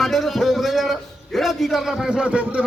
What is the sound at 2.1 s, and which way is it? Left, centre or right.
Speech, right.